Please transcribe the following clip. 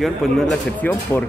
Pues no es la excepción.